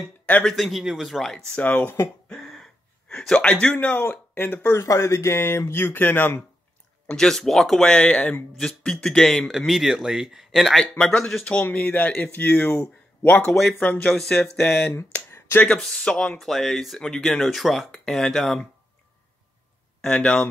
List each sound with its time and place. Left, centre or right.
0.6 s a man's voice: centre
1.5 s speech: left
2.2 s a sound: centre
3.1 s speech: centre
4.7 s speech: left
7.1 s a man's voice: centre; by 13.5 s left
13.5 s a man's voice: centre
13.7 s speech: centre
14.1 s a man's voice: centre
15.3 s a sound: left
15.8 s a man's voice: centre
20.0 s speech: centre